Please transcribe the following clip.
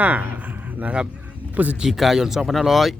5 นะครับพฤศจิกายน 2500